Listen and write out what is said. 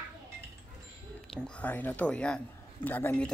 Itong kahoy na to, yan. Gagamitin.